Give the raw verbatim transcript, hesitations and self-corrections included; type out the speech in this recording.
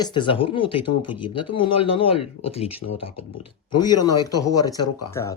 Загорнути і тому подібне. Тому нуль на нуль отлично отак от буде. Провірено, як то говориться, руками. Так.